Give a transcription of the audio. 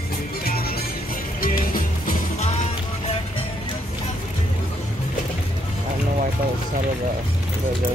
I don't know why I thought it was side of the